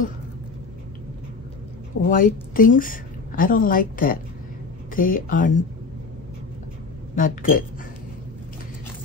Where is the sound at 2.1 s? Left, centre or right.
Left.